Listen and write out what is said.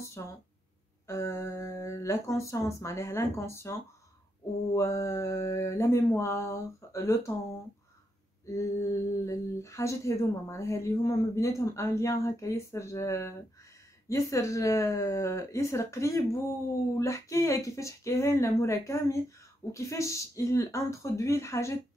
La conscience معناها l'inconscient و la mémoire، le temps، الحاجات هذوما معناها اللي هما ما بيناتهم un lien هكا ياسر ياسر ياسر قريب. والحكاية كيفاش حكاها لنا موراكامي وكيفاش il introduit الحاجات.